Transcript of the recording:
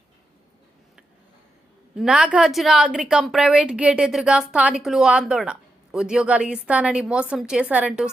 Nagarjuna అగ్రికం private gate ఎదురుగా స్థానికులు ఆందోళన. ఉద్యోగాలు ఇస్తానని మోసం చేశారంటూ.